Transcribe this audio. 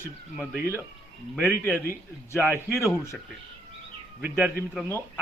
मधील मेरिट यादी जाहीर होऊ शकते. विद्यार्थी मित्रांनो.